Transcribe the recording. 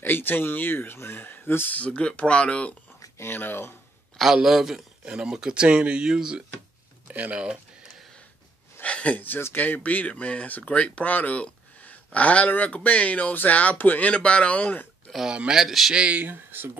18 years, man. This is a good product, and I love it, and I'm gonna continue to use it. And just can't beat it, man. It's a great product. I highly recommend, you know what I'm saying? I put anybody on it. Magicshave. It's a